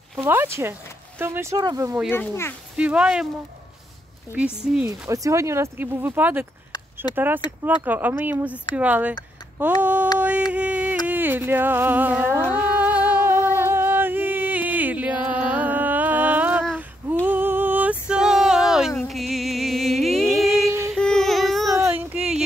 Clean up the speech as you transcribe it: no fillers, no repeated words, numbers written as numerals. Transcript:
Плаче, то ми що робимо йому? Співаємо пісні. От сьогодні у нас такий був випадок, що Тарасик плакав, а ми йому заспівали: Ой, гілля, гілля, гусоньки, гусоньки.